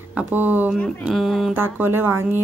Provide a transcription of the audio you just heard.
അപ്പോൾ താക്കോല് വാങ്ങി.